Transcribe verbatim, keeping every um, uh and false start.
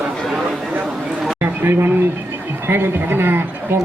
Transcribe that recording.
ในวันคล้ายวันสถาปนากอง